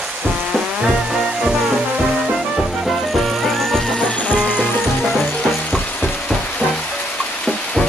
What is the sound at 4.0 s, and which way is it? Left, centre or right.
Music, left.